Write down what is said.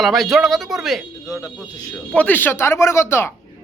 ভাই জোড়া কত পড়বে? জোড়াটা 2500। 2500। তারপরে কত?